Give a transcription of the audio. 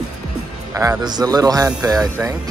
All right, this is a little hand pay, I think.